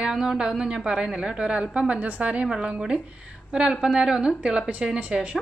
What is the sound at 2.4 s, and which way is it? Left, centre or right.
A woman's voice, centre.